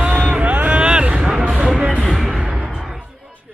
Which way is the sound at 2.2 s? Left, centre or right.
Centre.